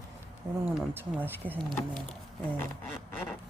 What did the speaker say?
이런 건 엄청 맛있게 생겼네요. 예.